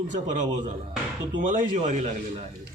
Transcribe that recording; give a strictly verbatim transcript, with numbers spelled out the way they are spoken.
तुमचा पराभव झाला तो तुम्हालाही जिव्हारी लागलेला आहे.